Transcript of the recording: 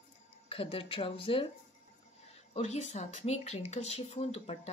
खद्दर trouser और ये साथ में क्रिंकल शिफॉन दुपट्टा।